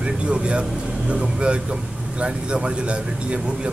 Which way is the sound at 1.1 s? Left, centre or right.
Right.